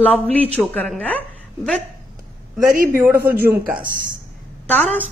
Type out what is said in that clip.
Lovely சோக்கருங்க with very beautiful jhumkas. Tara's.